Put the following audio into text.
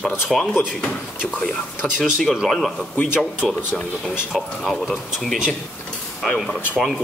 把它穿过去就可以了。它其实是一个软软的硅胶做的这样一个东西。好，拿我的充电线，来，我们把它穿过。